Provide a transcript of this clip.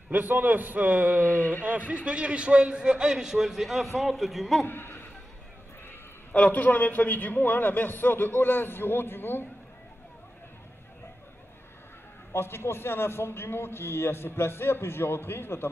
Le 109, un fils de Irish Wells et Infante du Mou. Alors toujours la même famille du Mou, hein, la mère sœur de Ola Zuro du Mou. En ce qui concerne Infante du Mou qui s'est placée à plusieurs reprises, notamment.